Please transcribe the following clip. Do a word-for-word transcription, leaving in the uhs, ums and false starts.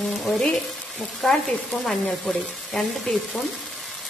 ഒരു മുക്കാൽ ടീസ്പൂൺ മഞ്ഞൾപ്പൊടി, രണ്ട് ടീസ്പൂൺ.